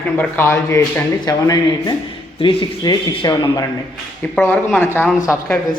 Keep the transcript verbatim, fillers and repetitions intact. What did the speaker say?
Number call చేయొచ్చండి, seven nine eight nine three six three six seven number అండి. ఇప్పటివరకు మన ఛానల్ subscribe.